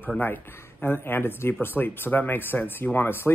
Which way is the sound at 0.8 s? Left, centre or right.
Left.